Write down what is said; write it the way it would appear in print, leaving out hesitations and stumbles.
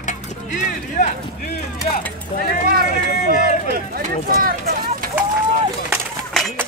Илья! Илья!